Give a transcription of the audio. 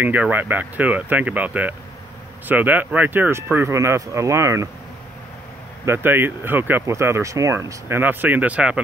Can go right back to it. Think about that. So that right there is proof enough alone that they hook up with other swarms. And I've seen this happen.